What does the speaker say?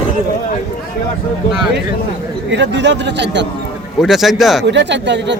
এটা দুই দাঁত, এটা চার দাঁত। ওইটা চার দাঁত? ওইটা চার দাঁত, এটা।